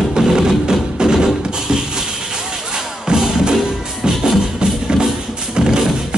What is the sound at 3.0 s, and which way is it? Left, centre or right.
Music, right.